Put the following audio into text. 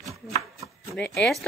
Ve, esto.